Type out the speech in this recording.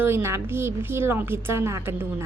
เลยนะพี่พี่ๆลองพิจารณากันดูนะ